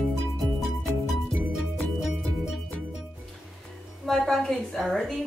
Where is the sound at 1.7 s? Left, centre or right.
Centre.